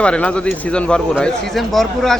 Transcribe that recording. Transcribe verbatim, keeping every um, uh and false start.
পারে না যদি সিজন ভরপুর হয়। সিজন ভরপুর।